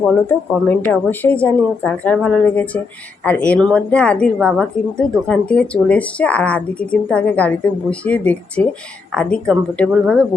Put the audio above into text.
বলো তো? কমেন্টে অবশ্যই জানিও কার কার ভালো লেগেছে। আর এর মধ্যে আদির বাবা কিন্তু দোকান থেকে চলে এসছে, আর আদিকে কিন্তু আগে গাড়িতে বসিয়ে দেখছে আদি কমফোর্টেবলভাবে।